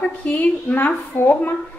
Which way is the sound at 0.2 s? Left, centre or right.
Left.